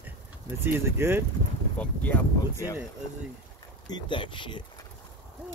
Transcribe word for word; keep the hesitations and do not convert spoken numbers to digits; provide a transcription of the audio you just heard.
Let's see, is it good? Fuck yeah, fuck yeah. What's in it? Let's see. Eat that shit.